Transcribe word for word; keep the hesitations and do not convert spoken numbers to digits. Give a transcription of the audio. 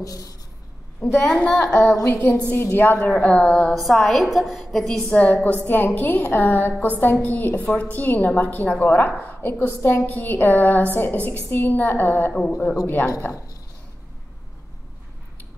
Then uh, we can see the other uh, side, that is uh, Kostienki, uh, Kostenki fourteen Markina Gora e Kostenki uh, sixteen uh, Uglianka.